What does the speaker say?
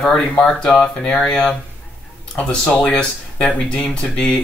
I've already marked off an area of the soleus that we deem to be